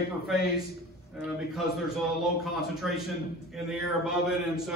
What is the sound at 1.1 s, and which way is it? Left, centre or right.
A man's voice, centre.